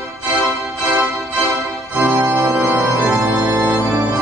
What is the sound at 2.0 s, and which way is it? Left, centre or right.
Organ, right.